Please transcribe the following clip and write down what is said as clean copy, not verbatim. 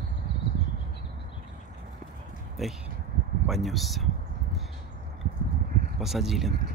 Эй, понесся. Посадили.